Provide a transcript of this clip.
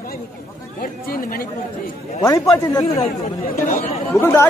ಮಣಿಪಾಚಿ. ಮುಗುಲ್.